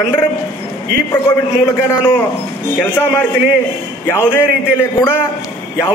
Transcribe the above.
Under ಈ procurement ಮೂಲಕ ನಾನು ಕೆಲಸ ಮಾಡ್ತೀನಿ. ಯಾವುದೇ ರೀತಿಯಲ್ಲಿ ಕೂಡ.